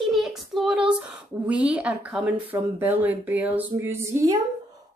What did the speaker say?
Teeny Explorers. We are coming from Billy Bear's Museum.